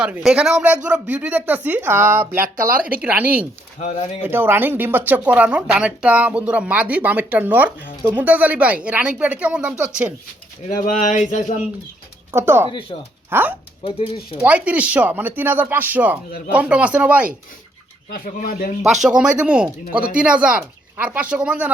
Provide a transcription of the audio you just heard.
এখানে আমরা এক জোড়া বিউটি দেখতেছি, ব্ল্যাক কালার, এটা কি রানিং? হ্যাঁ, রানিং। এটাও রানিং, ডিম বাচ্চা করানো। ডানেরটা বন্ধুরা মাদি, বামেরটা নর। তো মুমতাজ আলী ভাই, এই রানিং পেয়ারটা কেমন দাম চাচ্ছেন? এটা ভাই চাইছিলাম কত? 3500। হ্যাঁ? 3500। 3500 মানে 3500। কম টম আছে না ভাই? 500 কমা দেন। 500 কমাই দেবো। কত? 3000। আর 500 কমান।